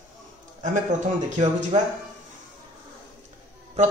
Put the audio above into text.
ଆମେ ପ୍ରଥମ ଦେଖିବାକୁ ଯିବା।